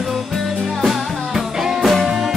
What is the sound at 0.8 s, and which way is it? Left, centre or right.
Music, centre.